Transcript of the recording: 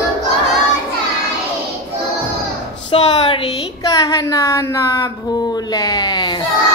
Sorry कहना ना भूलें।